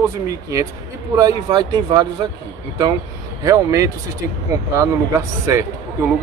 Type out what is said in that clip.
12.500 e por aí vai, tem vários aqui. Então, realmente vocês têm que comprar no lugar certo, porque o lugar